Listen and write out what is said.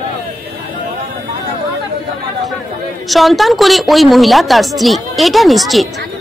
সন্তান করে ওই মহিলা তার স্ত্রী, এটা নিশ্চিত।